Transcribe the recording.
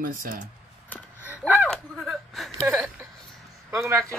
Welcome back to